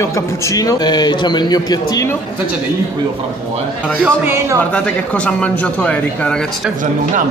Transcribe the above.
Mio cappuccino, diciamo il mio piattino. C'è del liquido fra un po', eh. Ragazzi, più o meno. Guardate che cosa ha mangiato Erika, ragazzi. Cosa non ha.